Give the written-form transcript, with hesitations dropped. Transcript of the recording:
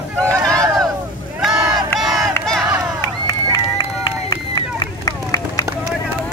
Dorados. Ra, ra, ra.